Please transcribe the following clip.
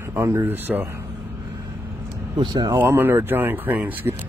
Under this, what's that? Oh, I'm under a giant crane.